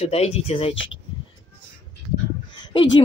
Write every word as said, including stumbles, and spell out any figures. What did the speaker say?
Сюда идите, зайчики. Иди.